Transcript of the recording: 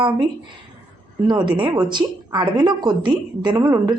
వినోదినే వచ్చి అడవిలో కొద్ది దినములుండు.